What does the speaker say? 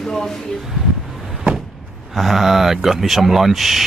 Got me some lunch.